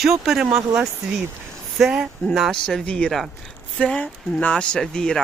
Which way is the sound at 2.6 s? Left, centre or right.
Centre.